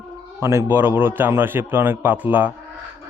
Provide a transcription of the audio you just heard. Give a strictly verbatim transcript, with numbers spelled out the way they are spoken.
অনেক বড় বড়, চামড়া শেপটা অনেক পাতলা।